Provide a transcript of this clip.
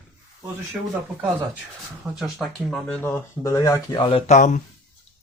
Może się uda pokazać. Chociaż taki mamy, no, byle jaki, ale tam.